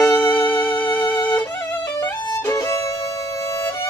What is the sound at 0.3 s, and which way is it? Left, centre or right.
Music, left.